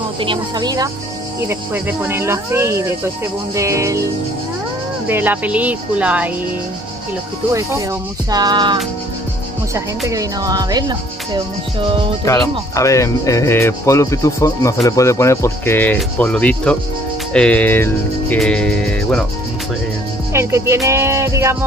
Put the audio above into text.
Tenía mucha vida y después de ponerlo así y de todo este boom de la película y los pitufos, creó mucha, mucha gente que vino a verlo, creó mucho turismo. Claro, a ver, Pueblo Pitufo no se le puede poner porque, por lo visto, el que, bueno, el que tiene, digamos,